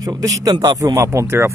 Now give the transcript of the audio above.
Deixa eu tentar filmar a ponteira.